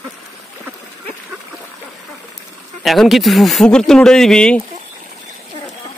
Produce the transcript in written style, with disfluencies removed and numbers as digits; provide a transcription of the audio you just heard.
এখন কি পুকুর তো উঠে দিবি?